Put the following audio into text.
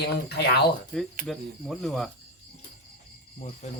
งขยาว เฮ้ยเบ็ดหมดเลยว่ะ หมดไป